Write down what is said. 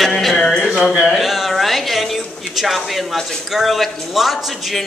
Cranberries, okay. All right, and you chop in lots of garlic, lots of ginger.